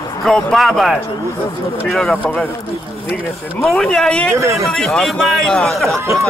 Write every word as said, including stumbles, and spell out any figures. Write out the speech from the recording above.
Kao baba je. Čilo ga pogleda. Digne se. Munja, jebem li ti majku!